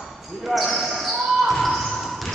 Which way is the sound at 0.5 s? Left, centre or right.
Centre.